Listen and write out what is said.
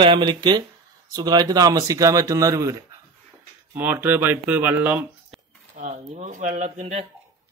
ഫാമിലിക്ക് സുഖമായിട്ട് താമസിക്കാൻ പറ്റുന്ന ഒരു വീട്. മോട്ടർ, പൈപ്പ്, വെള്ളം. ഇനി വെള്ളത്തിന്റെ.